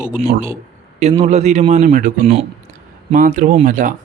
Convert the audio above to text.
പോകുന്നുള്ളൂ എന്നുള്ള തീരുമാനമെടുക്കുന്നു. മാത്രവുമല്ല,